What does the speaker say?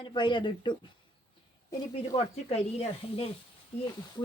ഞാനിപ്പോൾ അതിലതിട്ടു. ഇനിയിപ്പോൾ ഇത് കുറച്ച് കരിയില അതിന്റെ ഈ.